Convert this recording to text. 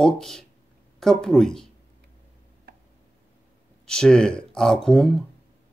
Ochi căprui. Ce acum?